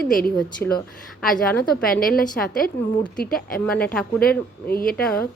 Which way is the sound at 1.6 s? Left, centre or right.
Left.